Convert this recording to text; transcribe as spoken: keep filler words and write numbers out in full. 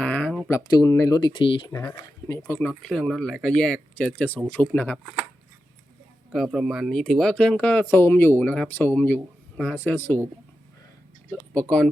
ล้างปรับจูนในรถอีกทีนะฮะนี่พวกน็อตเครื่องน็อตอะไรก็แยกจะจะส่งชุบนะครับ ก็ประมาณนี้ถือว่าเครื่องก็โทรมอยู่นะครับโทรมอยู่นะฮะเสื้อสูบ อุปกรณ์